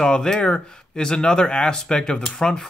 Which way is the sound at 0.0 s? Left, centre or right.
Centre.